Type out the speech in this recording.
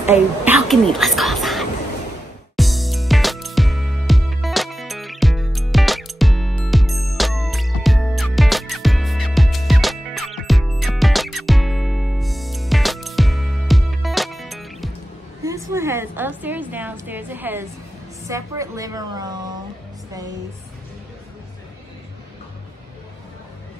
A balcony. Let's go outside. This one has upstairs, downstairs. It has separate living room space.